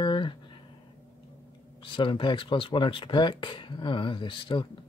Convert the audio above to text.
7 packs plus 1 extra pack. They still